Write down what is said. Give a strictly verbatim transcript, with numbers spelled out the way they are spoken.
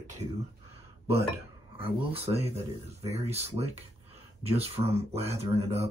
Too, but I will say that it is very slick just from lathering it up.